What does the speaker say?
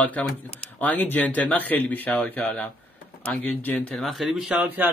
حال کردم. آهنگ جنتلمن خیلی بیشتر حال کردم. آهنگ جنتلمن خیلی بیشتر حال.